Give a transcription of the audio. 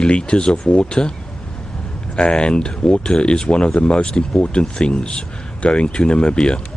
Liters of water, and water is one of the most important things going to Namibia.